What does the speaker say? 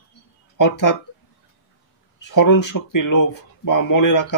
অর্থাৎ স্মরণশক্তি লোপ বা মনে রাখা।